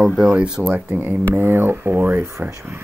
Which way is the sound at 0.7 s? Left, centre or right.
Right.